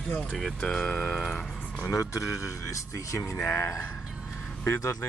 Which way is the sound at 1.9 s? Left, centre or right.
Left.